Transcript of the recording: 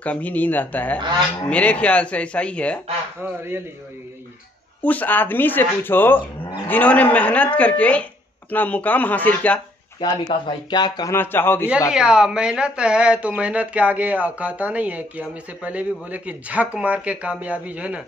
कम ही नींद आता है, मेरे ख्याल से ऐसा ही है। हाँ रियली यही। उस आदमी से पूछो जिन्होंने मेहनत करके अपना मुकाम हासिल किया। क्या विकास भाई, क्या कहना चाहोगे इस बात? रियली मेहनत है तो मेहनत के आगे कहता नहीं है कि हम इससे पहले भी बोले कि झक मार के कामयाबी जो है ना।